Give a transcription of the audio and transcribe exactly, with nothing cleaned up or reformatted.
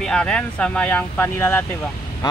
Aren sama yang vanilla latte, Bang.